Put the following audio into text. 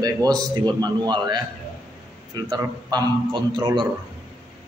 Backwash dibuat manual ya. Filter pump controller.